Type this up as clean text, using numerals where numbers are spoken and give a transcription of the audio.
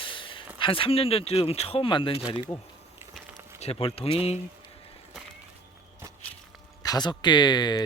한 3년 전쯤 처음 만든 자리고, 제 벌통이 5개.